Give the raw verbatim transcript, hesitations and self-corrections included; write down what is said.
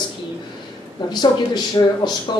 Napisał kiedyś o szkole.